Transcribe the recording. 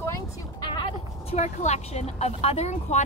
Going to add to our collection of other aquatic